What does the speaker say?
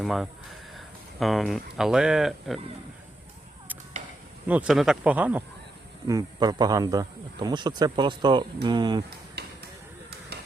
Маю. Але ну, це не так погано, пропаганда, тому що це просто.